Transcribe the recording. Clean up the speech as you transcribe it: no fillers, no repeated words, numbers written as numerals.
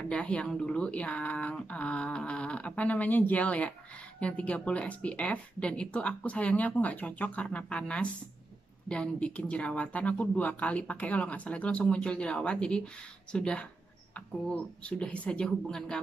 Wardah yang dulu yang apa namanya gel ya, yang 30 SPF, dan itu aku sayangnya aku nggak cocok karena panas dan bikin jerawatan. Aku dua kali pakai kalau nggak salah itu langsung muncul jerawat, jadi sudah aku sudahi saja hubungan kami.